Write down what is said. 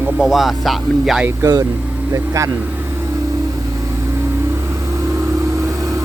ก็บอกว่าสระมันใหญ่เกินเลยกั้น